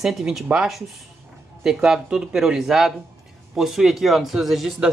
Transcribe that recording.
120 baixos, teclado todo perolizado. Possui aqui, ó, nos seus registros da